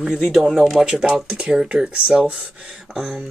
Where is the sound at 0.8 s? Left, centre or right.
Right.